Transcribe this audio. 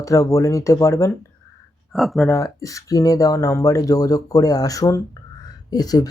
বলে নিতে পারবেন। আপনারা স্ক্রিনে দেওয়া নাম্বারে যোগাযোগ করে আসুন, এসে।